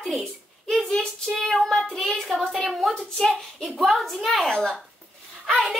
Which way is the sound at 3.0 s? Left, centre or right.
Centre.